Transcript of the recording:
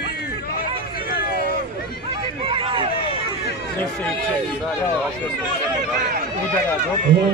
Udara dobro.